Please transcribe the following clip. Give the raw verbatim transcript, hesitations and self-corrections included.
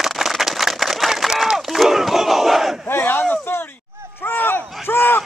Hey, on the thirty. Trump! Trump!